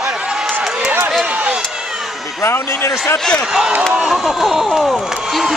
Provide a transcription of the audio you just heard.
Be grounding, intercepted. Oh!